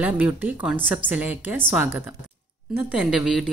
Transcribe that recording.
Beauty കോൺസെപ്റ്റ്സിലേക്ക് സ്വാഗതം. ഇന്നത്തെ എന്റെ വീഡിയോ.